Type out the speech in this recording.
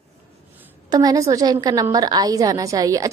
तो मैंने सोचा इनका नंबर आ ही जाना चाहिए।